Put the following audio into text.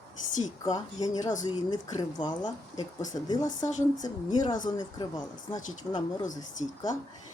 Стійка, я ні разу її не вкривала. Як посадила саджанцем, ні разу не вкривала. Значить, вона морозостійка.